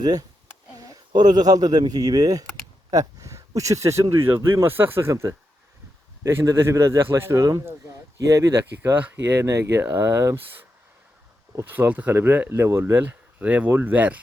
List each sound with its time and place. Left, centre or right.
0.0 s a man's voice: right
8.9 s speech: right
9.4 s a man's voice: right
11.6 s speech: right